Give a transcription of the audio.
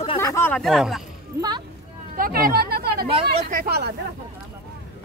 मग तो काय रोज ना थोडं.